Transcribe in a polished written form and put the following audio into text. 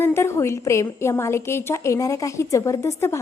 नंतर होईल प्रेम या मालिकेच्या येणाऱ्या काही जबरदस्त.